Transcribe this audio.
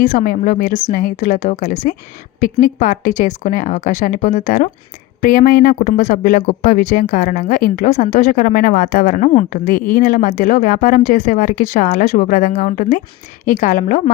ఈ సమయంలో మీరు స్నేహితులతో కలిసి పిక్నిక్ పార్టీ చేసుకునే అవకాశాన్ని పొందుతారు. ప్రియమైన కుటుంబ సభ్యుల గొప్ప విజయం కారణంగా ఇంట్లో సంతోషకరమైన వాతావరణం ఉంటుంది. ఈ నెల మధ్యలో వ్యాపారం చేసేవారికి చాలా శుభప్రదంగా ఉంటుంది. ఈ కాలంలో.